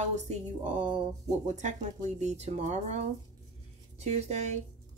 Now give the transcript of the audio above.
I will see you all what will technically be tomorrow, Tuesday.